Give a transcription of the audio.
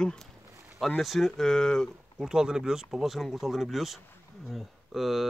Annesi kurt aldığını biliyoruz. Babasının kurt aldığını biliyoruz. Evet.